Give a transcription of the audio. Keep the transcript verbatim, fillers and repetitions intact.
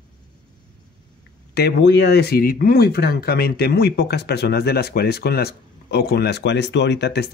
Te voy a decir muy francamente, muy pocas personas de las cuales con las o con las cuales tú ahorita te estás